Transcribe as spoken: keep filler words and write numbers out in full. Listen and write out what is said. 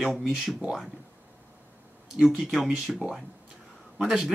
É o Mistborn. E o que que é o Mistborn? Uma das